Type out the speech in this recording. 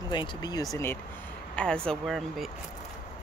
I'm going to be using it as a worm bait.